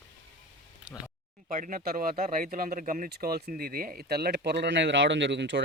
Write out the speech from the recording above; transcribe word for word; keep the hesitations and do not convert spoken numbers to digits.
పడిన తర్వాత రైతులందరూ గమనించుకోవాల్సింది ఇది. ఈ తెల్లటి పొరలు అనేది రావడం జరుగుతుంది చూడండి.